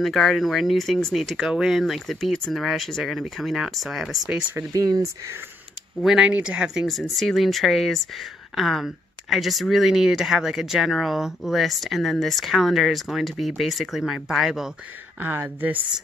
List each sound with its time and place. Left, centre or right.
0.0 s speech: centre
4.7 s speech: right
6.0 s speech: centre
6.9 s speech: centre
15.1 s speech: right